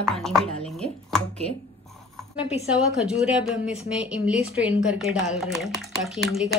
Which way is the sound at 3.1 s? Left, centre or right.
Centre.